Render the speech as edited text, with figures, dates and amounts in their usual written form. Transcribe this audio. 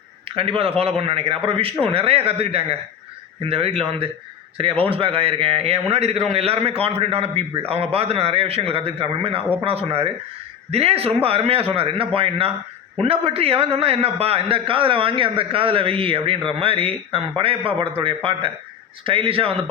கண்டிப்பாக அதை ஃபாலோ பண்ண நினைக்கிறேன். அப்புறம் விஷ்ணு நிறைய கற்றுக்கிட்டாங்க இந்த வீட்டில் வந்து. சரியா, பவுன்ஸ் பேக் ஆகியிருக்கேன். என் முன்னாடி இருக்கிறவங்க எல்லாருமே கான்ஃபிடென்ட்டான பீப்புள். அவங்க பார்த்து நான் நிறைய விஷயங்கள் கற்றுக்கிட்டேன் அப்படின்னு நான் ஓப்பனாக சொன்னார். தினேஷ் ரொம்ப அருமையாக சொன்னார். என்ன பாயிண்ட்னா, உன்னை பற்றி எவன் சொன்னால் என்னப்பா, இந்த காதில் வாங்கி அந்த காதில் வெய்யி அப்படின்ற மாதிரி நம்ம படையப்பா படத்துடைய பாட்டை ஸ்டைலிஷாக வந்து.